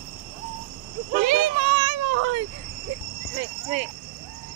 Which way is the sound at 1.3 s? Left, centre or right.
Right.